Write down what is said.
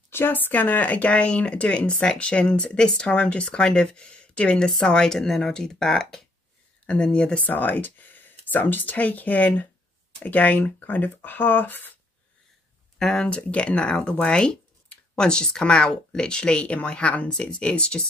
Just gonna, again, do it in sections. This time I'm just kind of doing the side and then I'll do the back and then the other side. So I'm just taking, again, kind of half and getting that out the way. One's just come out literally in my hands. It's just